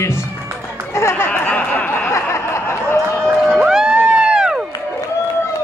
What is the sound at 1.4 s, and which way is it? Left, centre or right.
Snicker, left.